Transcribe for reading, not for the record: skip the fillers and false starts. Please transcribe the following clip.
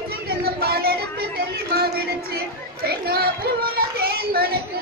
பால் எடுத்து தெளி மாவிடுச்சு தேங்காய் பூவுல தேன் மணக்கு.